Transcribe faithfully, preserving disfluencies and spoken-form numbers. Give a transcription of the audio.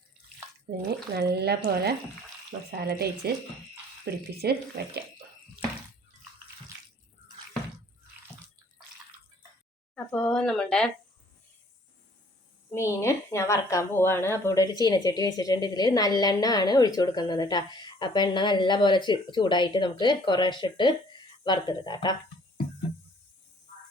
ഇനി നല്ല പോലെ മസാല തേച്ച് പിടിപ്പിച്ച് വയ്ക്കാം. അപ്പോൾ നമ്മുടെ മീൻ ഞാൻ വറക്കാൻ പോവാണ്. അപ്പോൾ ഇവിടെ ഒരു ചീനച്ചട്ടി വെച്ചിട്ടുണ്ട്. ഇതിൽ നല്ലെണ്ണ ആണ് ഒഴിച്ചു കൊടുക്കുന്നത് കേട്ടോ. അപ്പോൾ എണ്ണ നല്ല പോലെ ചൂടായിട്ട് നമുക്ക് കുറേശ്ശിട്ട് വറുത്തെടുക്കാം കേട്ടോ.